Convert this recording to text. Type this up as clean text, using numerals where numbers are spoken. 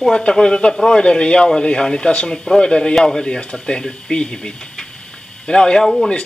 Puhetta kun oli tuota broilerin jauhelihaa, niin tässä on nyt broilerin jauhelihasta tehdyt pihvit. Ja nämä on ihan uunista.